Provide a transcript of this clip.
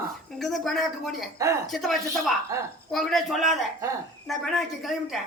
இங்கிருந்து பெனாக்கு போனேன். சித்தப்பா சித்தப்பா உங்ககிட்ட சொல்லாத, நான் பெனாக்கி கிளம்பிட்டேன்.